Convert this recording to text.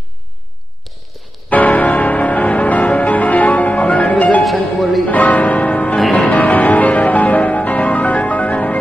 On hand whistle Shankh Murali.